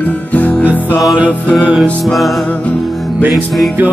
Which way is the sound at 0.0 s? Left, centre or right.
Left.